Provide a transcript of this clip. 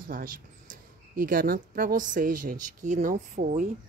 Vagens. E garanto para vocês, gente, que não foi.